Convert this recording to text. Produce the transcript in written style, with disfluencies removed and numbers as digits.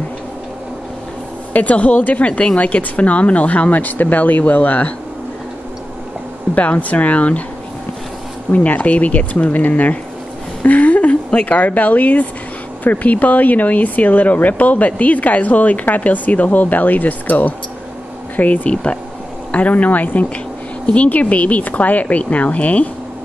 It's a whole different thing. Like, it's phenomenal how much the belly will bounce around when that baby gets moving in there. Like our bellies, for people, you know, you see a little ripple, but these guys, holy crap, you'll see the whole belly just go crazy. But I don't know, I think your baby's quiet right now, hey?